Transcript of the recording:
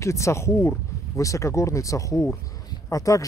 Цахур, высокогорный Цахур, а также